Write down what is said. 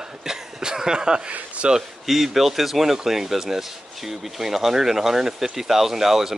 So he built his window cleaning business to between $100,000 and $150,000 a